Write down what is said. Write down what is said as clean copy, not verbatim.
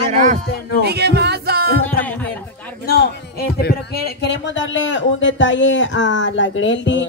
No, usted no. ¿Y qué pasa? Es otra mujer. No, pero queremos darle un detalle a la Greldy.